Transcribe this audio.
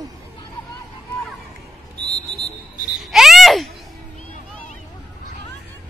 ए।